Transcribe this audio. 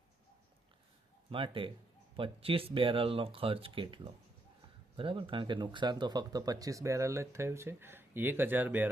માટે 25 બેરલનો ખર્ચ કેટલો? બરાબર, કારણ કે નુકસાન તો ફક્ત 25 બેરલ જ થયું છે. 1000 બેરલ.